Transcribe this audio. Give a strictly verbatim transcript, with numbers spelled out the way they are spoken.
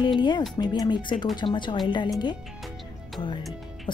ले लिया है, उसमें भी हम एक से दो चम्मच ऑयल डालेंगे और।